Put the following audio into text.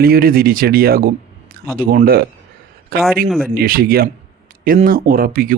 വലിയൊരു തിരിച്ചടിയാകും. അതുകൊണ്ട് കാര്യങ്ങൾ അന്വേഷിക്കാം എന്ന് ഉറപ്പിക്കുക.